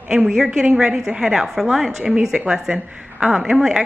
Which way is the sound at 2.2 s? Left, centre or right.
Centre.